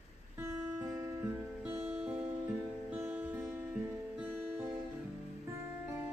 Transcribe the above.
(no speech)